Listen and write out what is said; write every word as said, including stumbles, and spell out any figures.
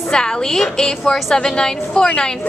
Sally, eight four seven nine four nine.